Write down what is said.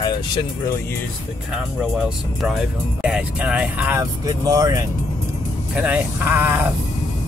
I shouldn't really use the camera whilst I'm driving. Yes, can I have, good morning. Can I have?